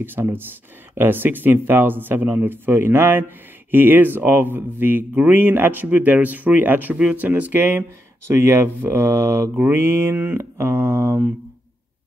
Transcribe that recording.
16,739. He is of the green attribute. There is three attributes in this game. So you have green,